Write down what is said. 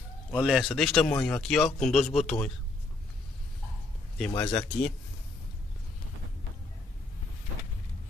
Olha essa, desse tamanho aqui, ó, com dois botões. Tem mais aqui.